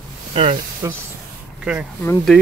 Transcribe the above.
Alright, okay, I'm in D.